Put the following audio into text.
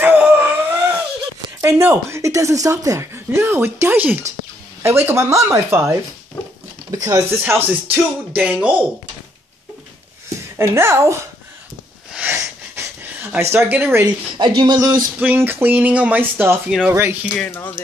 And no, it doesn't stop there. No, it doesn't. I wake up my mom at 5 because this house is too dang old. And now I start getting ready. I do my little spring cleaning on my stuff, you know, right here and all this.